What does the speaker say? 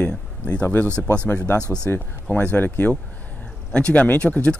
E talvez você possa me ajudar se você for mais velho que eu. Antigamente eu acredito